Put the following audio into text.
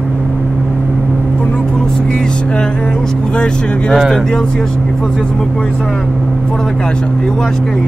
Por não seguires os cordeiros, seguir as tendências e fazeres uma coisa fora da caixa. Eu acho que é